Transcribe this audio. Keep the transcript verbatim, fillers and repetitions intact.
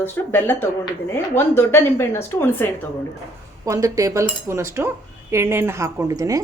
ಅಷ್ಟು ಬೆಲ್ಲ ತೊಗೊಂಡಿದ್ದೀನಿ. ಒಂದು ದೊಡ್ಡ ನಿಂಬೆಹಣ್ಣಷ್ಟು ಹುಣಸೆಹಣ್ಣು ತೊಗೊಂಡಿದ್ದೀನಿ. ಒಂದು ಟೇಬಲ್ ಸ್ಪೂನಷ್ಟು ಎಣ್ಣೆಯನ್ನು ಹಾಕ್ಕೊಂಡಿದ್ದೀನಿ.